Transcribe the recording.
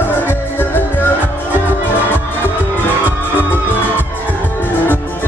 Barquilla de mi amor.